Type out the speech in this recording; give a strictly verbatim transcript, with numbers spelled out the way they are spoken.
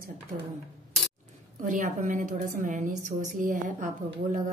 सकते हो। और यहाँ पर मैंने थोड़ा सा मेयोनीज सॉस लिया है, आप वो लगा।